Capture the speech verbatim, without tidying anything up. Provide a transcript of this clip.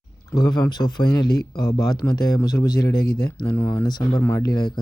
Okay fam, so finally Baat ಮತ್ತು ಮೊಸರು ಬಜ್ಜಿ ರೆಡಿಯಾಗಿದೆ. ನಾನು ಅನ್ನ ಸಾಂಬಾರು ಮಾಡಲಿಲ್ಲ. ಯಾಕಂದರೆ.